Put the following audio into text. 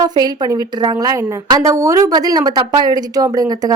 Fail பண்ணி விட்டுறாங்களா என்ன? அந்த ஒரு பதில் நம்ம தப்பா எழுதிட்டோம் அப்படிங்கிறதுக்காக.